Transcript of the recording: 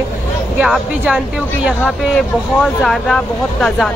कि आप भी जानते हो कि यहाँ पे बहुत ज़्यादा, बहुत।